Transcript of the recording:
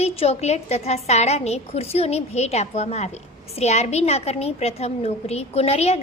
Chocolate તથા શાળાને ખુરશીઓની ભેટ આપવામાં આવી. શ્રી આરબી નાકરની પ્રથમ નોકરી કુનરિયા.